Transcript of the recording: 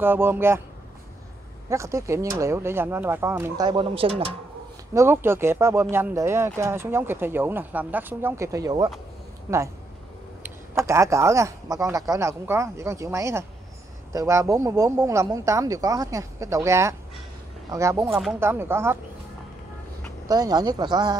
Cơ bơm ra rất là tiết kiệm nhiên liệu để dành cho bà con ở miền Tây bơm nông sinh nè. Nước rút chưa kịp á, bơm nhanh để xuống giống kịp thời vụ nè, làm đất xuống giống kịp thời vụ á. Này tất cả cỡ nha, bà con đặt cỡ nào cũng có, chỉ có triệu mấy thôi. Từ 3 44, 45, 48 đều có hết nha. Cái đầu ga 45, 48 đều có hết. Tới nhỏ nhất là có.